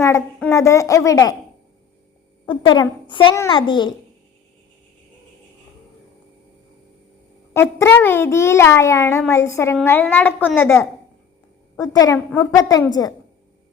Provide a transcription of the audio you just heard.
നടന്നത് എവിടെ? ഉത്തരം സെൻ നദിയിൽ. എത്ര വേദിയിലായാണ് മത്സരങ്ങൾ നടക്കുന്നത്? ഉത്തരം 35.